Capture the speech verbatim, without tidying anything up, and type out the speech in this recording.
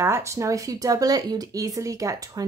Now, if you double it, you'd easily get twenty.